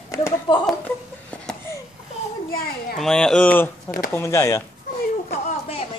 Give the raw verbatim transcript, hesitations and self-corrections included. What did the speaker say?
ดูกระโปรงกระโปรงมันใหญ่อ่ะ ทำไมอ่ะเออถ้ากระโปรงมันใหญ่อ่ะ ไม่รู้เขาออกแบบมา